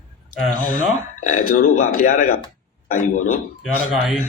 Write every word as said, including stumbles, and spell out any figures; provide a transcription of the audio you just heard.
အဲဟုတ်နော် အဲကျွန်တော်တို့ကဘုရားတကာကြီးပေါ့နော် ဘုရားတကာကြီး။